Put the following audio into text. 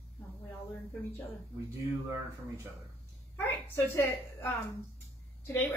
We all learn from each other. We do learn from each other. All right, so today